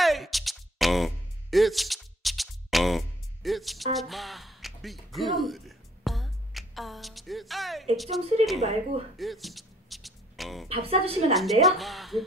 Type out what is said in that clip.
It's 아, 그럼 액정 수리비 말고 밥 사주시면 안 돼요?